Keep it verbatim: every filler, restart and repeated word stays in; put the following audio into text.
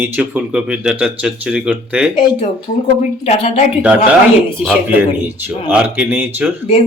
নিয়েছো ফুলকপির ডাঁটার চচ্চড়ি করতে? এই তো ফুলকপির ডাঁটাটা একটু ডাঁটা ভাপিয়ে নিয়েছি, সেদ্ধ ভাপিয়ে করে। নিয়েছো। আর কি নিয়েছো? বেগুন।